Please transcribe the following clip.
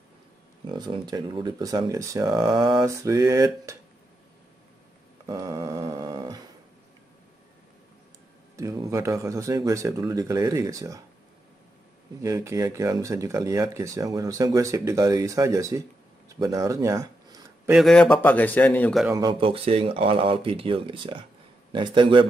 Langsung cek dulu di pesan guys ya. Street. Kata harusnya gue save dulu di galeri guys ya. Ya, kira-kira bisa juga lihat guys ya. Harusnya gue save di galeri saja sih sebenarnya. Tapi ya kayak apa-apa guys ya, ini juga unboxing awal-awal video guys ya. Next time gue